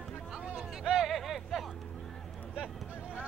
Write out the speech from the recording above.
Hey, hey, hey, Seth. Seth.